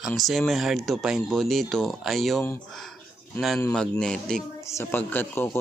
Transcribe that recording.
Ang semi-hard to find po dito ay yung non-magnetic sapagkat.